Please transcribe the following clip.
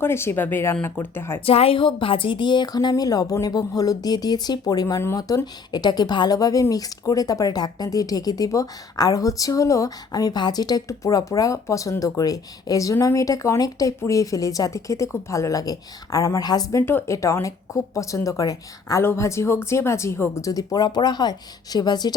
করে সেভাবে রান্না করতে হয়। যাই হোক, ভাজি দিয়ে এখন আমি লবণ এবং হলুদ দিয়ে দিয়েছি পরিমাণ মতন। এটাকে ভালোভাবে মিক্সড করে তারপরে ঢাকনা দিয়ে ঢেকে দিব। আর হলো আমি ভাজিটা একটু পোড়া পোড়া পছন্দ করি, এর জন্য আমি এটাকে অনেকটাই পুড়িয়ে ফেলি যাতে খেতে খুব ভালো লাগে। আর আমার হাজব্যান্ডও এটা অনেক খুব পছন্দ করে। আলু ভাজি হোক যে ভাজি হোক, যদি পোড়া পোড়া হয় সে ভাজিটা।